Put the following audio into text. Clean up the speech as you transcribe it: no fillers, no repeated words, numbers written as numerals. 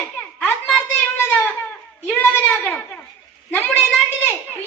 ആത്മാർത്ഥതയുള്ളവനാകണം. നമ്മുടെ നാട്ടിലെ.